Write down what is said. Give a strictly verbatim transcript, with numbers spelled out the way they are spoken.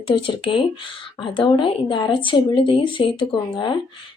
வச்சுருக்கேன். அதோட இந்த அரைச்ச விழுதையும் சேர்த்துக்கோங்க.